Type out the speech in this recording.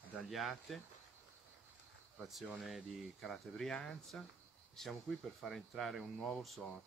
Ad Agliate, frazione di Carate Brianza. Siamo qui per far entrare un nuovo socio.